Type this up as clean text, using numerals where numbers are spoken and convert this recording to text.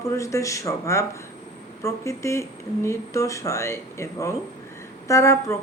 পুরুষদের স্বভাব প্রকৃতি নির্দোষ হয় এবং তারা।